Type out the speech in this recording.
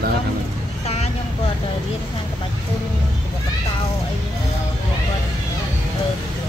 តាខ្ញុំគាត់រៀនខាងក្បាច់គុនក្បកតោអីហ្នឹងគាត់។